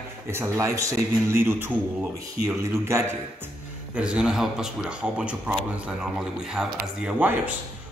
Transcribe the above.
It's a life-saving little tool over here, little gadget that is gonna help us with a whole bunch of problems that normally we have as DIYers.